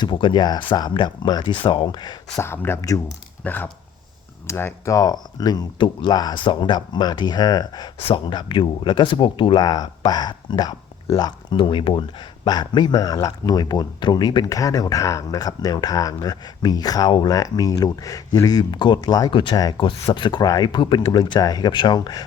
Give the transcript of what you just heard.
16 กันยา 3 ดับมาที่ 2 3 ดับอยู่นะครับ และก็ 1 ตุลา 2 ดับมาที่ 5 2 ดับอยู่ แล้วก็ 16 ตุลา 8 ดับหลักหน่วยบน 8 ไม่มาหลักหน่วยบน ตรงนี้เป็นแค่แนวทางนะครับ แนวทางนะ มีเข้าและมีหลุด อย่าลืมกดไลค์กดแชร์กด Subscribe เพื่อเป็นกำลังใจให้กับช่อง